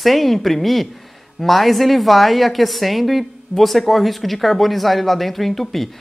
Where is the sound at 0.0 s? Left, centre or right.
Centre.